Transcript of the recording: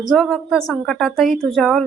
जो भक्त संकटातही तुझ्यावर.